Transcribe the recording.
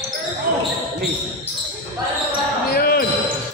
Ano yun?